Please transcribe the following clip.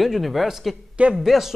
Grande universo que quer ver a sua